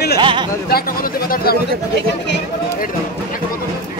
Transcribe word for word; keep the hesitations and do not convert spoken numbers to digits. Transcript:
একটা।